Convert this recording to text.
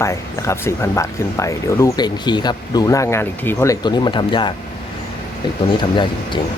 ไปนะครับ 4,000 บาทขึ้นไป เดี๋ยวดูกันอีกทีครับ ดูหน้างานอีกที เพราะเหล็กตัวนี้มันทำยาก เหล็กตัวนี้ทำยากจริงๆ